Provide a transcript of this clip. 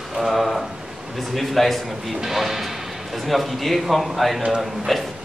Gewisse Hilfeleistungen bieten. Und da sind wir auf die Idee gekommen, einen